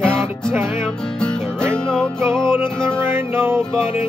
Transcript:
Kind of town. There ain't no gold and there ain't nobody.